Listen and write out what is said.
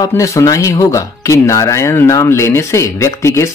आपने सुना ही होगा कि नारायण नाम लेने से व्यक्ति के